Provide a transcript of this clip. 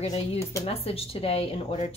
We're going to use the message today in order